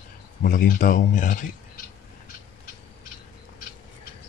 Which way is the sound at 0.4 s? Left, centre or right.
Left.